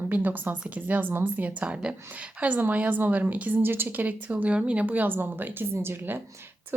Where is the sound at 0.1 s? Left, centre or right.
Right.